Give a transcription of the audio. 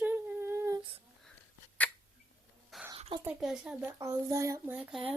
Hatta arkadaşlar, ben az daha yapmaya karar